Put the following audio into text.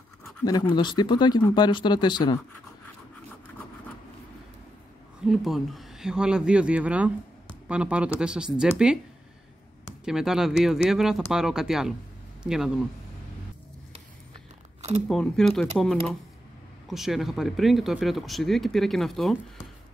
Δεν έχουμε δώσει τίποτα και έχουμε πάρει ως τώρα 4. Λοιπόν, έχω άλλα 2 δίευρα. Πάω να πάρω τα 4 στην τσέπη και μετά άλλα 2 δίευρα θα πάρω κάτι άλλο. Για να δούμε. Λοιπόν, πήρα το επόμενο 21 είχα πάρει πριν και τώρα πήρα το 22 και πήρα και ένα αυτό.